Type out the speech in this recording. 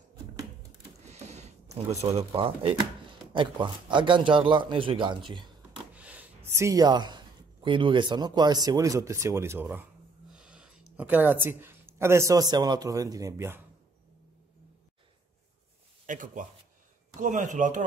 Con questo modo qua, e ecco qua, agganciarla nei suoi ganci, sia quei due che stanno qua e sia quelli sotto e sia quelli sopra. Ok ragazzi, adesso passiamo all'altro fendinebbia. Ecco qua, come sull'altro.